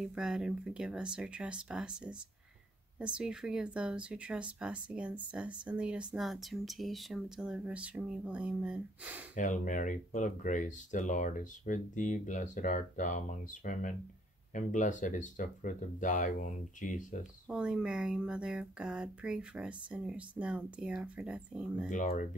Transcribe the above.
Bread, and forgive us our trespasses, as we forgive those who trespass against us. And lead us not into temptation, but deliver us from evil. Amen. Hail Mary, full of grace, the Lord is with thee. Blessed art thou amongst women, and blessed is the fruit of thy womb, Jesus. Holy Mary, Mother of God, pray for us sinners, now and at the hour of our death. Amen. Glory be